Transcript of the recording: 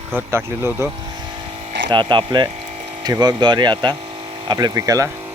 खत टाकलेलं होतं. तर आता आपल्या ठिबकद्वारे आता आपल्या पिकाला.